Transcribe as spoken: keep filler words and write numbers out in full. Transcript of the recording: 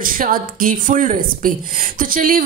प्रसाद की full recipe. तो चलिए।